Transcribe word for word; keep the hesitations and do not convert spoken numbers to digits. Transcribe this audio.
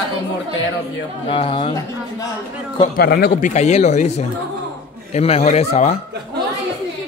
Con mortero, viejo. Ajá. Parranda con picayelo, dice. Es mejor esa, ¿va?